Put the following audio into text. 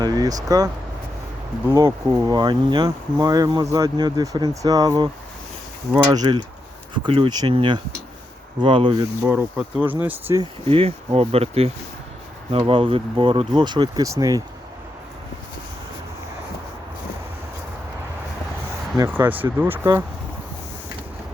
Навіска, блокування маємо заднього диференціалу, важіль включення валу відбору потужності і оберти на вал відбору. Двохшвидкісний. М'яка сідушка.